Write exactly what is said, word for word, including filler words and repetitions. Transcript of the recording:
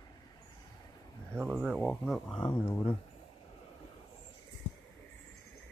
The hell is that walking up behind me over there?